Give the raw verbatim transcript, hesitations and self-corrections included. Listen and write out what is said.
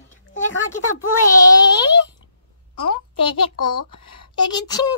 근데 거기서 뭐해? 어? 내 새끼. 여기 침.